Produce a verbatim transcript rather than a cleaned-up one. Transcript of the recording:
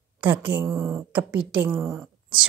Daging kepiting.